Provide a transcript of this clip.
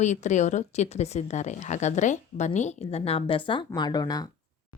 ಕವಯಿತ್ರಿಯವರು ಚಿತ್ರಿಸಿದ್ದಾರೆ. ಹಾಗಾದರೆ ಬನ್ನಿ, ಇದನ್ನು ಅಭ್ಯಾಸ ಮಾಡೋಣ.